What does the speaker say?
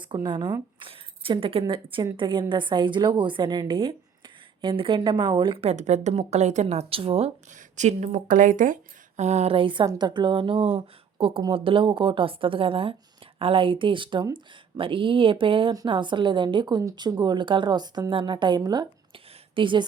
కోసుకున్నాను. చింతగింజ సైజులో కోసానండి. ఎందుకంటే మా వాళ్ళకి పెద్ద పెద్ద ముక్కలు అయితే నచ్చవు. చిన్న ముక్కలైతే రైస్ అంతట్లోనూ ఒక్కొక్క ముద్దలో ఒక్కొక్కటి వస్తుంది కదా, అలా అయితే ఇష్టం. మరీ ఏపేయాల్సిన అవసరం లేదండి, కొంచెం గోల్డ్ కలర్ వస్తుంది అన్న టైంలో తీసేసి.